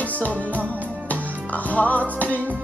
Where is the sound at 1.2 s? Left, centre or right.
Right.